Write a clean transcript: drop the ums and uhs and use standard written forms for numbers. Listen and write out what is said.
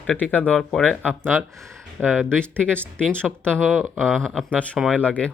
একটা টিকা দেওয়ার পরে আপনার 2 থেকে 3 সপ্তাহ আপনার সময় লাগে।